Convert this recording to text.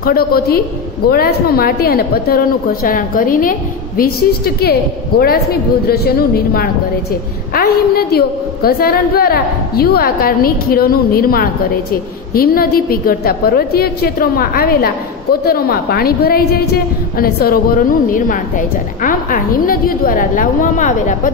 ખડકોથી ગોળાશ્મ માટી અને પથ્થરોનું ઘસારણ કરીને વિશિષ્ટ કે ગોળાશ્મી ભૂદૃશ્યનું નિર્માણ કરે છે. આ હિમનદીઓ ઘસારણ દ્વારા યુ આકારની ખીણોનું નિર્માણ કરે છે. હિમનદી પીગળતા પર્વતીય ક્ષેત્રોમાં આવેલા કોતરોમાં પાણી ભરાઈ જાય છે અને સરોવરોનું નિર્માણ થાય છે. અને આમ આ હિમનદીઓ દ્વારા લાવવામાં આવેલા